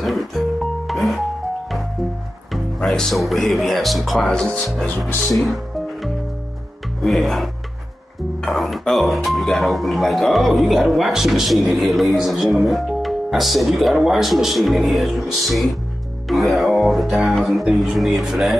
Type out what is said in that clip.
Everything. Yeah. Right, so over here we have some closets, as you can see. Yeah. Oh, you gotta open it like, oh, you got a washing machine in here, ladies and gentlemen. I said you got a washing machine in here, as you can see. You got all the dials and things you need for that.